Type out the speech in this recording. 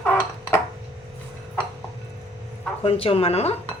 కొంచెం మనం.